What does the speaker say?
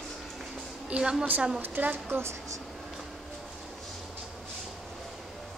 Y vamos a mostrar cosas.